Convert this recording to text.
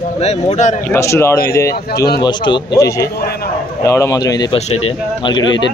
First రావడం ఇదే June 1 వచ్చేసి రావడం మాత్రం ఇదే ఫస్ట్ అయితే మార్కెట్కి అయితే.